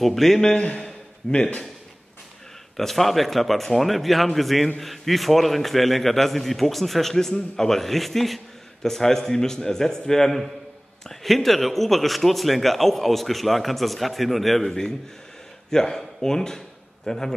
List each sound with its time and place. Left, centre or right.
0.0 s speech: centre
0.4 s a man's voice: left
2.8 s a man's voice: centre
14.7 s a man's voice: centre